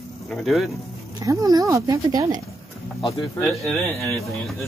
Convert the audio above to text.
You want to do it? I don't know. I've never done it. I'll do it first. It ain't anything.